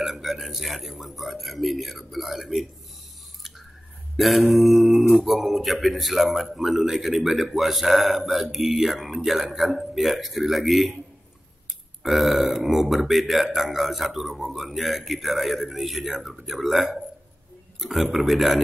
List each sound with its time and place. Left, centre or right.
0.0 s a man's voice: centre
4.2 s a man's voice: centre
12.0 s a man's voice: centre